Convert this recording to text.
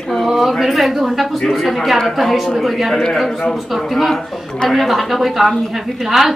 और मेरे को 1-2 घंटा कुछ ना कुछ करने की आदत तो है ही, सुबह को 11 बजे तक कुछ ना कुछ करती हूँ। आज मेरा बाहर का कोई काम नहीं है अभी फिलहाल।